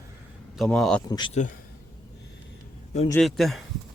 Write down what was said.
Damağa atmıştı. Öncelikle